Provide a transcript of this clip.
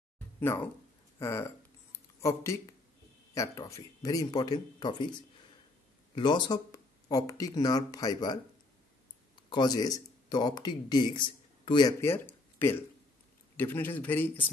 Now, optic atrophy, very important topics. Loss of optic nerve fiber causes the optic discs to appear pale. Definition is very